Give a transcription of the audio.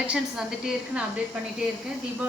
Collections வந்துகிட்டே இருக்கு, நான் அப்டேட் பண்ணிகிட்டே இருக்கேன். தீபாவளி.